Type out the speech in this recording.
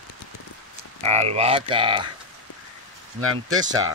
Albahaca nantesa.